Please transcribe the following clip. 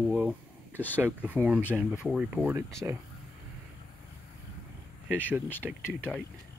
Oil to soak the forms in before we poured it, so it shouldn't stick too tight.